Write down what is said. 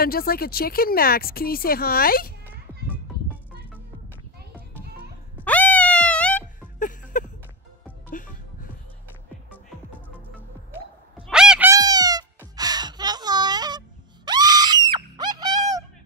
I'm just like a chicken, Max. Can you say hi?